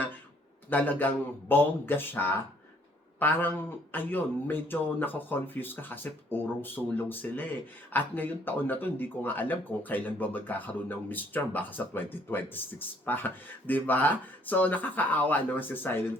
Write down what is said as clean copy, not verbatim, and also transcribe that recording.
Talagang bongga siya. Parang, ayun, medyo nako-confuse ka kasi urong-sulong sila eh. At ngayon taon na to, hindi ko nga alam kung kailan ba magkakaroon ng Miss Charm. Baka sa 2026 pa, di ba? So, nakakaawa naman si Cyril.